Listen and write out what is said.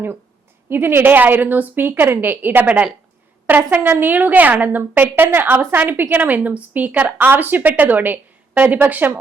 ഇതിനിടെയായിരുന്നു സ്പീക്കറിന്റെ ഇടപെടൽ. പ്രസംഗം നീളുകയാണെന്നും പെട്ടെന്ന് അവസാനിപ്പിക്കണമെന്നും സ്പീക്കർ ആവശ്യപ്പെട്ടതോടെ പ്രതിപക്ഷം